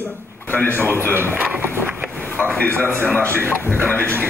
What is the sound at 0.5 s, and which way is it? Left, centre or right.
Speech, left.